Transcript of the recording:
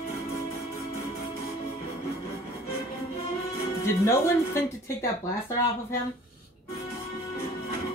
Did no one think to take that blaster off of him?